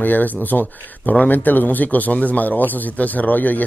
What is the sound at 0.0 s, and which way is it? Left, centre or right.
Speech, left.